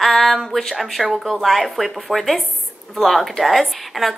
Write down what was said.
which I'm sure will go live way before this vlog does. And I'll